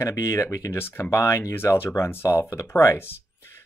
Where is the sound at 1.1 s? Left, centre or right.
Left.